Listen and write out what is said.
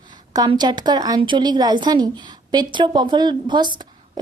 কামচাটকার আঞ্চলিক রাজধানী পেত্রোপভলভস্ক।